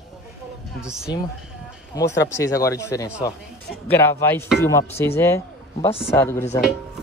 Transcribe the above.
De cima. Vou mostrar pra vocês agora a diferença, ó. Gravar e filmar pra vocês é embaçado, gurizada.